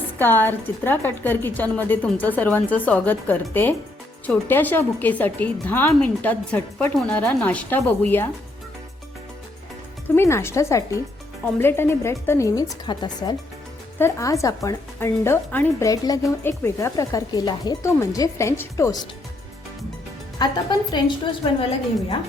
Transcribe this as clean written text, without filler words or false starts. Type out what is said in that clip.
नमस्कार, चित्रा काटकर किचनमध्ये तुमचं सर्वांचं स्वागत करते. छोट्याशा भुकेसाठी 10 मिनिटात झटपट होणारा नाश्ता बघूया. तुम्ही नाश्त्यासाठी ऑमलेट आणि ब्रेड तर नेहमीच खात असाल, तर आज आपण अंड आणि ब्रेडला घेऊन एक वेगळा प्रकार केला आहे, तो म्हणजे फ्रेंच टोस्ट. आता आपण फ्रेंच टोस्ट बनवायला घेऊया.